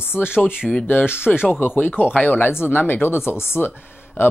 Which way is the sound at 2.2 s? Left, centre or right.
Left.